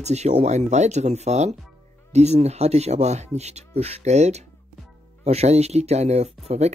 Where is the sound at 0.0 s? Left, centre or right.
Right.